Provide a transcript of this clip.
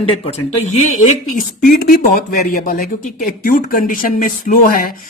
100%। तो ये एक स्पीड भी बहुत वेरिएबल है, क्योंकि एक्यूट कंडीशन में स्लो है।